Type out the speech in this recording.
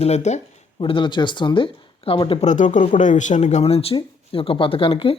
అయితే విడుదల చేస్తుంది. కాబట్టి ప్రతి ఒక్కరు కూడా ఈ విషయాన్ని గమనించి ఈ యొక్క పథకానికి.